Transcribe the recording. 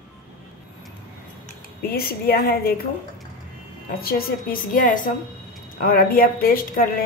Piece लिया है, देखो अच्छे से पीस गया है सब। और अभी आप टेस्ट कर लें।